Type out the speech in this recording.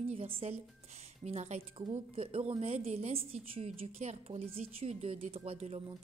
Universel. Minaret Group, Euromed et l'Institut du Caire pour les études des droits de l'homme ont